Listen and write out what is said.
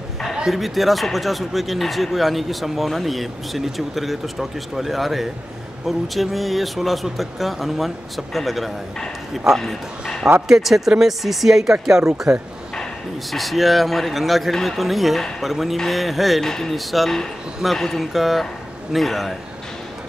फिर भी 1350 रुपये के नीचे कोई आने की संभावना नहीं है। उससे नीचे उतर गए तो स्टॉकिस्ट वाले आ रहे हैं और ऊंचे में ये 1600 तक का अनुमान सबका लग रहा है अप्रैल मई तक। आपके क्षेत्र में सीसीआई का क्या रुख है? नहीं, सीसीआई हमारे गंगाखेड़ में तो नहीं है, परभनी में है, लेकिन इस साल उतना कुछ उनका नहीं रहा है।